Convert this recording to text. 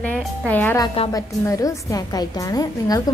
തയ്യാറാക്കാൻ പറ്റുന്നൊരു സ്നാക്കായിട്ടാണ്. നിങ്ങൾക്ക്.